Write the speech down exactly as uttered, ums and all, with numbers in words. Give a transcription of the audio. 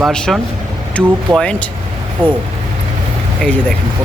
Version two point ও। এই যে দেখেন।